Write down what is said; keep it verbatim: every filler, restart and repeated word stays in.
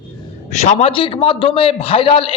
সামাজিক মাধ্যমে ভাইরাল।